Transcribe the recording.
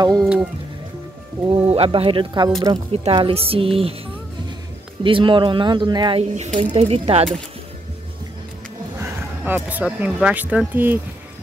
A barreira do Cabo Branco que tá ali se desmoronando, né? Aí foi interditado. Ó, pessoal, tem bastante.